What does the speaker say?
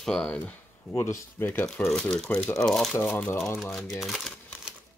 Fine. We'll just make up for it with a Rayquaza. Oh, also on the online game.